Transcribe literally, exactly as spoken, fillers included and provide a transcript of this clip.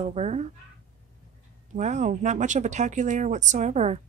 Over. Wow, not much of a tacky layer whatsoever.